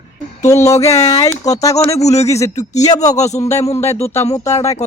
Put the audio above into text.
তোর লগে আই কথা কনে ভুল হয়ে গেছে, তুই কি বকস উন্দায় মুন্দায় দোতা মোতাড়ায়।